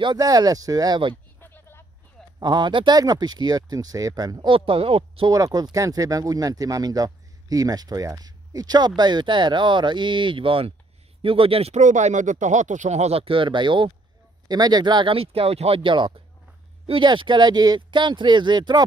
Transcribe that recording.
De el lesz ő, el vagy. Aha, de tegnap is kijöttünk szépen. Ott szórakozott, kentrében úgy mentél már, mint a hímes tojás. Így csap be őt erre, arra, így van. Nyugodjan, és próbálj majd ott a hatoson haza körbe, jó? Én megyek, drágám, itt kell, hogy hagyjalak. Ügyeske legyél, kentrézzél,